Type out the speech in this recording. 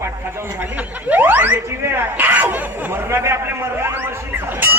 पाठा जाऊन झाली, आता याची वेळ आहे. मरणा बी आपल्या मरणानं मरशील का?